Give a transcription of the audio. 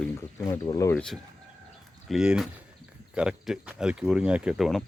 കൃത്യമായിട്ട് വെള്ളമൊഴിച്ച് clean correct അത് ക്യൂറിങ് ആക്കിയിട്ട് വേണം.